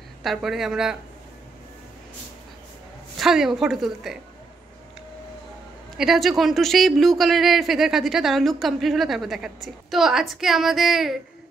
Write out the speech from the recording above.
তারপরে আমরা ছাদে যাবো ফটো তুলতে। এটা হচ্ছে ঘন্টু সেই ব্লু কালারের ফেদার খাদিটা, তারা লুক কমপ্লিট হলো তারপর দেখাচ্ছি। তো আজকে আমাদের